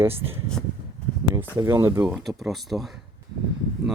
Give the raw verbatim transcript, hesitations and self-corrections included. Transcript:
Jest. Nie ustawione było to prosto. No.